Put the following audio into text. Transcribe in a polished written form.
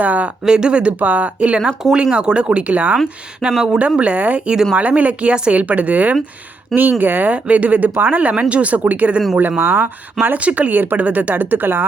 வெது வெதுப்பாக இல்லைன்னா கூலிங்காக கூட குடிக்கலாம். நம்ம உடம்புல இது மலமிளக்கியாக செயல்படுது. நீங்கள் வெது வெதுப்பான லெமன் ஜூஸை குடிக்கிறதன் மூலமாக மலச்சிக்கல் ஏற்படுவதை தடுத்துக்கலாம்.